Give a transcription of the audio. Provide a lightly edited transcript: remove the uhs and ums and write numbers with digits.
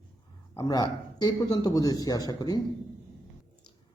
আমরা এই পর্যন্ত বুঝেছি আশা করি।